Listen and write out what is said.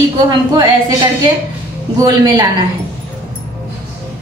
को हमको ऐसे करके गोल में लाना है।